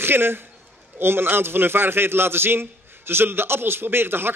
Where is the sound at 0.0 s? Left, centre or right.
Right.